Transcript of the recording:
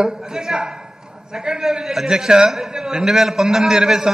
అధ్యక్ష, 2019-20.